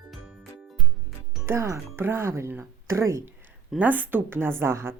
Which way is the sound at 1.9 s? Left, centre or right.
Right.